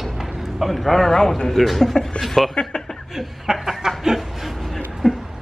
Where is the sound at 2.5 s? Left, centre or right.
Left.